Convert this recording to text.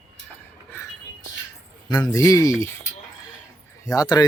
ನಂದಿ ಯಾವ ಥರ.